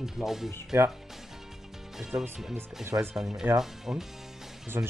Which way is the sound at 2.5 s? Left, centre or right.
Right.